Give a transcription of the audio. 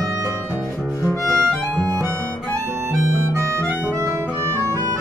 (no speech)